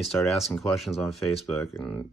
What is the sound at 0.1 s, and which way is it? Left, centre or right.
Speech, centre.